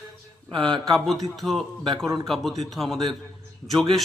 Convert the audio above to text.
কাব্যতীর্থ, ব্যাকরণ কাব্যতীর্থ আমাদের যোগেশ।